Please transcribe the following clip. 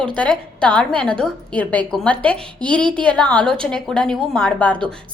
ಕೊಡ್ತಾರೆ. ತಾಳ್ಮೆ ಅನ್ನೋದು ಇರಬೇಕು. ಮತ್ತು ಈ ರೀತಿ ಎಲ್ಲ ಆಲೋಚನೆ ಕೂಡ ನೀವು ಮಾಡಬಾರ್ದು.